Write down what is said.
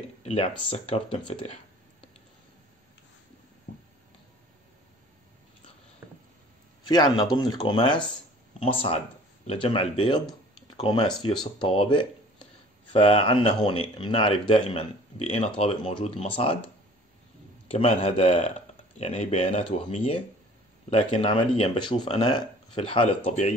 اللي عم تتسكر وتنفتح. في عنا ضمن الكوماس مصعد لجمع البيض. الكوماس فيه 6 طوابق، فعنا هون بنعرف دائما بأين طابق موجود المصعد. كمان هذا يعني هي بيانات وهمية، لكن عمليا بشوف أنا في الحالة الطبيعية.